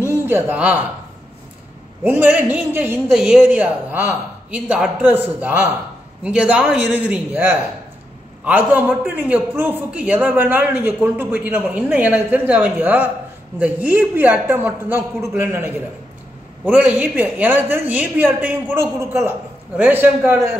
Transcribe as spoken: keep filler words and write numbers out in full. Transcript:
நீங்கள் தான் உண்மையில நீங்கள் இந்த ஏரியா தான், இந்த அட்ரஸ்ஸு தான், இங்கே தான் இருக்கிறீங்க. அதை மட்டும் நீங்கள் ப்ரூஃபுக்கு எதை வேணாலும் நீங்கள் கொண்டு போயிட்டீங்கன்னா போதும். இன்னும் எனக்கு தெரிஞ்ச அவங்க இந்த இபி அட்டை மட்டும்தான் கொடுக்கலன்னு நினைக்கிறேன். ஒருவேளை இபி, எனக்கு தெரிஞ்சு இபி அட்டையும் கூட கொடுக்கலாம். Ration card.